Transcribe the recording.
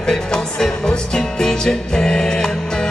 Répétant ces mots stupides, je t'aime.